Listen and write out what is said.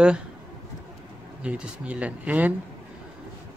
Iaitu 9N.